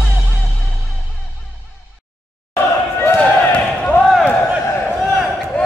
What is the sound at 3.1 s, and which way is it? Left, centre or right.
Basketball bounce, left.